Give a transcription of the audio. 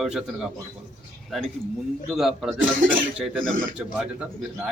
భవిష్యత్తును కాపాడుకోవాలి. దానికి ముందుగా ప్రజలందరినీ చైతన్యపరిచే బాధ్యత మీరు.